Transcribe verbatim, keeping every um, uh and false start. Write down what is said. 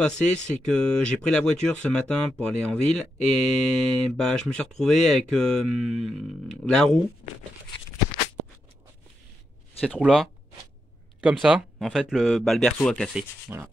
Passé, c'est que j'ai pris la voiture ce matin pour aller en ville et bah je me suis retrouvé avec euh, la roue, cette roue là, comme ça, en fait le, bah, le berceau a cassé, voilà.